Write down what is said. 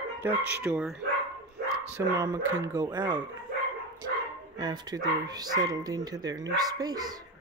Dutch door so Mama can go out after they're settled into their new space.